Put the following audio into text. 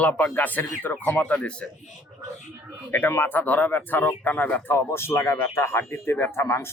আল্লাহ পাক গাছের ভিতরে ক্ষমতা দিছে। এটা মাথা ধরা ব্যথা, রোগ টানা ব্যথা, অবশ লাগা ব্যথা, হাড্ডিতে ব্যথা, মাংস।